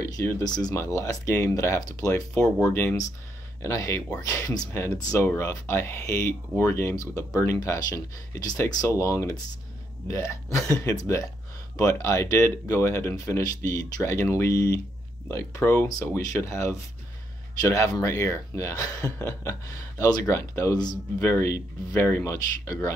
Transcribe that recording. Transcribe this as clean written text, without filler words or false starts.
Right here, this is my last game that I have to play for Wargames, and I hate Wargames, man. It's so rough. I hate Wargames with a burning passion. It just takes so long, and it's bleh. It's bleh. But I did go ahead and finish the Dragon Lee like Pro, so we should have him right here. Yeah. That was a grind. That was very, very much a grind.